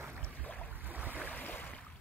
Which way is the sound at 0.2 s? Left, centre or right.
Left.